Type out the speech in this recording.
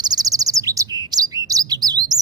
(no speech)